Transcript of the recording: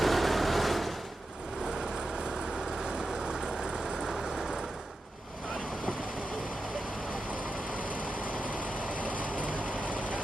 (no speech)